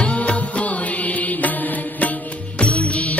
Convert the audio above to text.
કોઈ નથી.